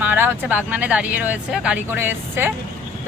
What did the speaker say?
মারা হচ্ছে বাগনানে দাঁড়িয়ে রয়েছে, গাড়ি করে এসছে।